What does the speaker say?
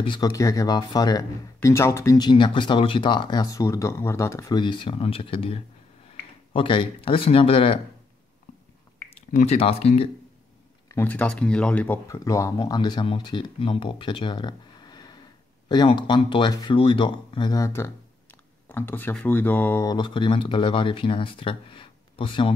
Capisco chi è che va a fare pinch out, pinch in a questa velocità, è assurdo, guardate, è fluidissimo, non c'è che dire. Ok, adesso andiamo a vedere multitasking. Multitasking in Lollipop lo amo, anche se a molti non può piacere. Vediamo quanto è fluido, vedete quanto sia fluido lo scorrimento delle varie finestre. Possiamo